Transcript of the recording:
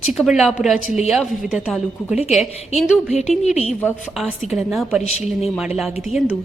ಚಿಕ್ಕಬಳ್ಳಾಪುರ ಜಿಲ್ಲೆಯ ವಿವಿಧ ತಾಲೂಕುಗಳಿಗೆ ಇಂದು ಭೇಟಿ ನೀಡಿ ವಕ್ಫ್ ಆಸ್ತಿಗಳನ್ನು ಪರಿಶೀಲನೆ ಮಾಡಲಾಗಿದೆ ಎಂದು.